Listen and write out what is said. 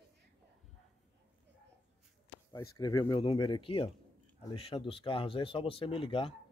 Vai escrever o meu número aqui, ó. Alexandre dos Carros, é só você me ligar.